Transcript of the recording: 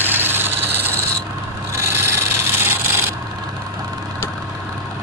(no speech)